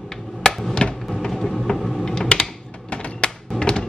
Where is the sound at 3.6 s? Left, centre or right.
Left.